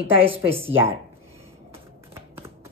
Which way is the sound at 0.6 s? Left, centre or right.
Centre.